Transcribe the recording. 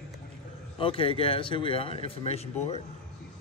Okay, guys, here we are, information board.